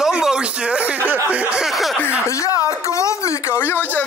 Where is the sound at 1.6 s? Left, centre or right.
Centre.